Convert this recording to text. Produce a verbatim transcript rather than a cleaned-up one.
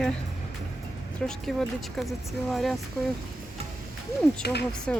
Трошки водичка зацвіла рязкою. Ну, нічого, все.